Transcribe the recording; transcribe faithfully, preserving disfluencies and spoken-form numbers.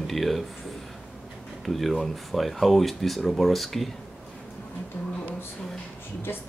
Twentieth, two zero one five. How old is this Roborovski? I don't know also. She just.